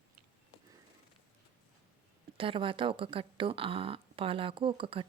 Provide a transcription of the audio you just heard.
తర్వాత ఒక కట్టు పాలాకు, ఒక కట్టు.